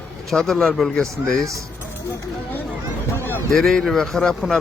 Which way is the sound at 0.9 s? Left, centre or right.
Centre.